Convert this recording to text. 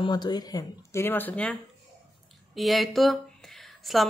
To eat him. Jadi maksudnya dia itu selama